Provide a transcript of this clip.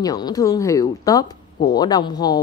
Những thương hiệu top của đồng hồ.